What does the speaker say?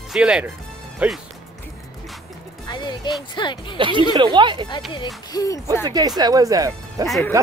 See you later. Peace. I did a gang sign. You did a what? I did a gang sign. What's the gang sign? What is that? That's